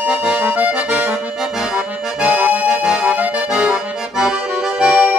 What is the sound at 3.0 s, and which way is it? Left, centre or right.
Accordion, right.